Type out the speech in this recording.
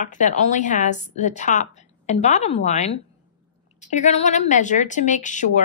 That only has the top and bottom line, you're going to want to measure to make sure.